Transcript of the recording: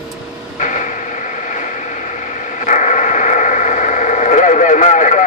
Dai, ma qua.